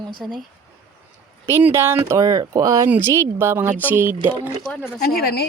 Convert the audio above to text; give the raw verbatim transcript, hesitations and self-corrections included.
Unsa ni? Pendant or kuan jade ba, mga jade. Kuan na ba sa Anhira ni?